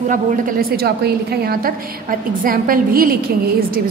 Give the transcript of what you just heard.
पूरा bold colour से जो आपको ये लिखा है यहाँ तक, और एग्जाम्पल भी लिखेंगे। Is.